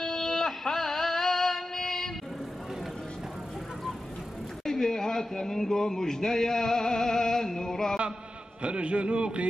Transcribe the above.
Hemîd. Bê hate min go mujdeya nûra pir jin û.